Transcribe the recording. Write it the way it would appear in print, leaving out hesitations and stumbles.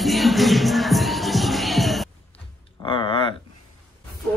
Alright.